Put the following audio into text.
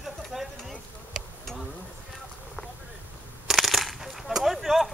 Auf der Seite links. Der Wolf, ja!